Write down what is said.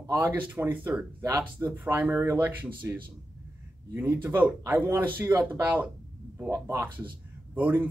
August 23rd, that's the primary election season. You need to vote. I want to see you at the ballot boxes voting.